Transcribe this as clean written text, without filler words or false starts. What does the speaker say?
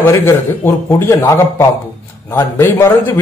வருகிறது ஒரு கொடிய நாகப்பாம்பு. நான் மெய் மறந்து.